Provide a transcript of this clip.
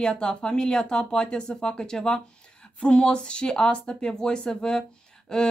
Ta. Familia ta poate să facă ceva frumos și asta pe voi să vă